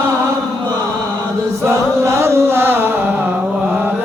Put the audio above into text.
মুহাম্মদ সাল্লাল্লাহু।